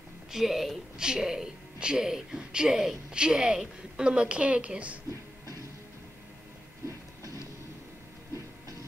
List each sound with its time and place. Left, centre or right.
0.3 s speech: centre
0.9 s speech: centre